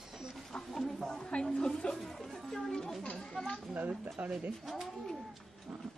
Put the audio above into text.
あ、ごめん。はい、どうぞ。あれで。